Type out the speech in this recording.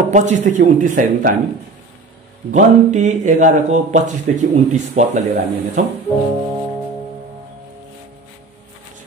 25 देखि 29 हेरौँ त हामी। गन्ती 11को 25 देखि 29 पदलाई लिएर हामी हेर्नेछौँ।